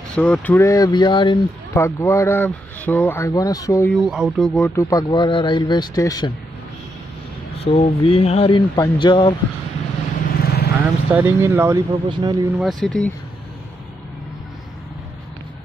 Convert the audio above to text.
So today we are in Phagwara. So I'm gonna show you how to go to Phagwara railway station. So we are in Punjab. I am studying in Lovely Professional University.